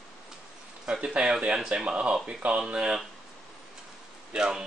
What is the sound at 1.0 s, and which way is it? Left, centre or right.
Speech, right.